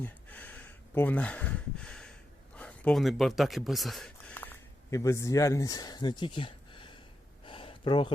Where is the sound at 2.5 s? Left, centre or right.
Centre; by 6.9 s left.